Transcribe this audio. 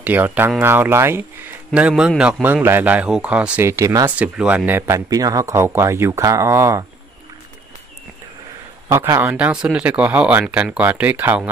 တေဢဝ်တင်းငဝ်းလၢႆး ၼႂ်းမိူင်းၼွၵ်ႈမိူင်း လၢႆလၢႆႁူဝ်ၶေႃႈသေ တေမႃးသိုပ်ႇလူဢၢၼ်ႇၼႄပၼ်ပီႈၼွင်ႉႁဝ်းၶဝ်ၵႂႃႇယူႇၶႃႈဢေႃႈ။ ဢေႃႈၶႃႈ ဢွၼ်တၢင်းသုတ်းၼႆႉတႄႉၵေႃႈ ႁဝ်းဢွၼ်ၵၼ်ၵႂႃႇတူၺ်းၶၢဝ်ႇ